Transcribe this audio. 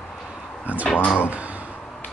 That's wild.